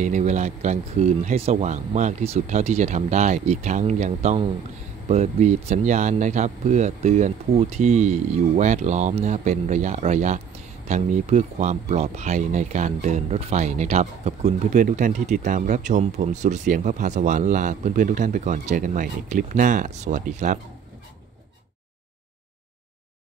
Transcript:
ในเวลากลางคืนให้สว่างมากที่สุดเท่าที่จะทำได้ อีกทั้งยังต้องเปิดหวีดสัญญาณนะครับ เพื่อเตือนผู้ที่อยู่แวดล้อมนะเป็นระยะระยะทั้งนี้เพื่อความปลอดภัยในการเดินรถไฟนะครับ ขอบคุณเพื่อนๆทุกท่านที่ติดตามรับชม ผมสุรเสียงพระภาสวรรค์ลาเพื่อนๆทุกท่านไปก่อนเจอกันใหม่ในคลิปหน้า สวัสดีครับ